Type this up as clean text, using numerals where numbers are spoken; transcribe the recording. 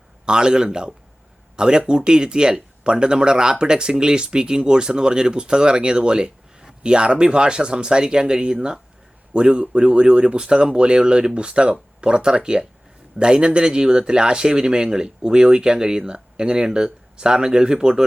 ആളുകളുണ്ടാവും. അവരെ കൂട്ടിയിരുത്തിയാൽ പണ്ട് നമ്മുടെ റാപ്പിഡെക്സ് English speaking course എന്ന് പറഞ്ഞൊരു പുസ്തകം ഇറങ്ങിയതുപോലെ ഈ അറബി ഭാഷ സംസാരിക്കാൻ കഴിയുന്ന ഒരു ഒരു ഒരു ഒരു പുസ്തകം പോലെയുള്ള ഒരു പുസ്തകം പുറത്തിറക്കിയാൽ ദൈനംദിന ജീവിതത്തിൽ ആശയവിനിമയങ്ങളിൽ ഉപയോഗിക്കാൻ കഴിയുന്ന, എങ്ങനെയുണ്ട് സാറിന് ഗൾഫിൽ പോയിട്ട്?